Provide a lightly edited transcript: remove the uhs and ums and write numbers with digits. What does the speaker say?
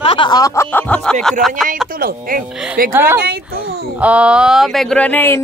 Terus backgroundnya itu loh. Backgroundnya itu. Oh, backgroundnya.